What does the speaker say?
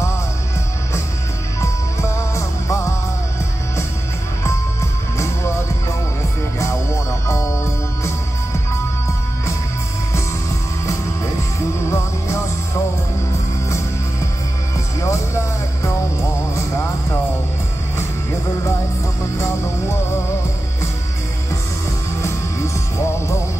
My, you are the only thing I wanna own. They should run your soul, 'cause you're like no one I know. You're the light from another world. You swallow.